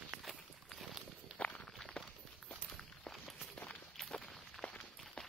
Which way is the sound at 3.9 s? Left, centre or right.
Centre.